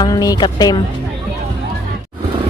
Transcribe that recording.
ฝั่งนี้ก็เต็ม